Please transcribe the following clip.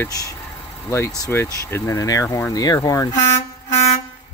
Light switch, and then an air horn. The air horn.